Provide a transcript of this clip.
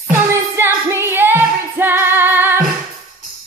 Something stops me every time.